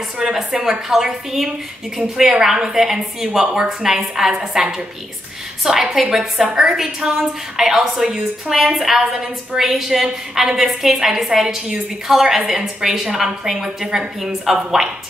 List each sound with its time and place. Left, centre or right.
0.2 s a woman's voice: centre